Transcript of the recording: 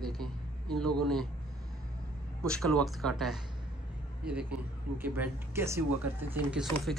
देखें, इन लोगों ने मुश्किल वक्त काटा है। ये देखें इनके बेड कैसे हुआ करते थे, इनके सोफ़े।